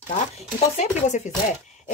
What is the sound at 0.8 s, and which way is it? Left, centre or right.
Speech, left.